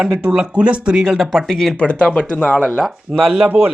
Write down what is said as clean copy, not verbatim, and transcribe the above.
കണ്ടിട്ടുള്ള കുലസ്ത്രീകളുടെ പട്ടികയിൽ പെടുത്താൻ പറ്റുന്ന ആളല്ല. നല്ലപോലെ.